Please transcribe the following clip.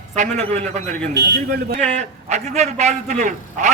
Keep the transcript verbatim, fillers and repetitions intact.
సమ్మెలోకి వెళ్ళడం జరిగింది. అలాగే అగ్రిగోల్డ్ బాధితులు.